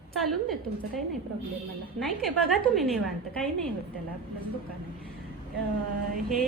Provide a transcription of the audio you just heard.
चालून दे तुमचं, काही नाही प्रॉब्लेम मला. नाही काय, बघा तुम्ही निवांत, काही नाही होत त्याला, आपलंच दुकान आहे. हे.